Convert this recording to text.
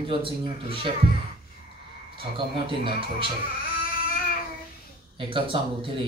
Ntsuab Ntxwg Nyoog tus siab phem, thov koj muab tej ntawd rhuav tshem, es koj txoj lus thiaj li.